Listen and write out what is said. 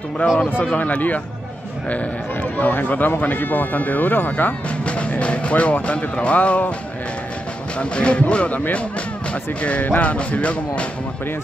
Acostumbrados nosotros en la liga. Nos encontramos con equipos bastante duros acá, juego bastante trabado, bastante duro también, así que nada, nos sirvió como experiencia.